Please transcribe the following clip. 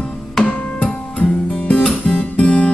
(no speech)